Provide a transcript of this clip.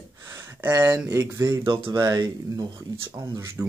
En ik weet dat wij nog iets anders doen.